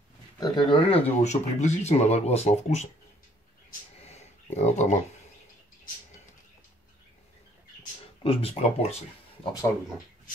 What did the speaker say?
Как я говорю, я делаю все приблизительно, на глаз, на вкус. Я там, то есть без пропорций, абсолютно.